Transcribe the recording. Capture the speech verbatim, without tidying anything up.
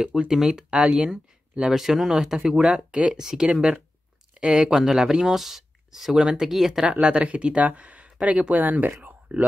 Ultimate Alien, la versión uno de esta figura, que si quieren ver eh, cuando la abrimos, seguramente aquí estará la tarjetita para que puedan verlo. Lo